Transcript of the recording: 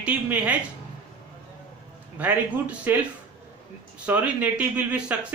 Native may has very good self, sorry, native will be success.